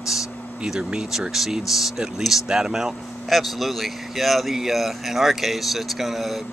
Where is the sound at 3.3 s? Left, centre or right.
Centre.